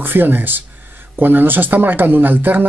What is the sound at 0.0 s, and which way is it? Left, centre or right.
Speech, right.